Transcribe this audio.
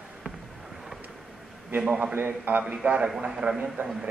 Bien, vamos a aplicar algunas herramientas, entre